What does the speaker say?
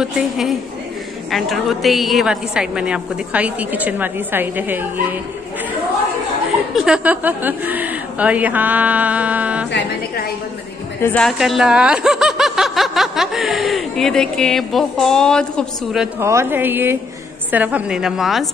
होते हैं। एंटर होते ही ये वाली साइड मैंने आपको दिखाई थी, किचन वाली साइड है ये। और यहाँ जज़ाकल्लाह। ये देखें, बहुत खूबसूरत हॉल है ये। सिर्फ हमने नमाज।